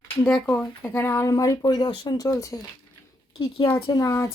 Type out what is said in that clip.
দেখো এখানে আলমারি পরিদর্শন চলছে, কি কি আছে না আছে।